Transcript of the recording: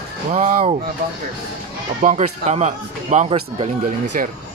Wow! Mga bunkers. Oh, bunkers, tama. Bunkers, galing-galing ni sir.